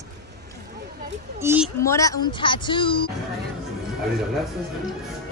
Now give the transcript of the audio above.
Y Mora un tattoo. Abrí los brazos.